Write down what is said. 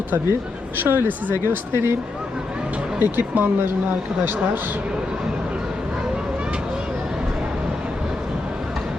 Tabii. Şöyle size göstereyim ekipmanlarını arkadaşlar.